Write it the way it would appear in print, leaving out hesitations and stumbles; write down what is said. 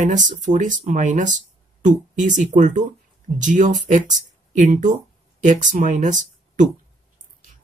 Minus 4 is minus 2 is equal to g of x into x minus 2.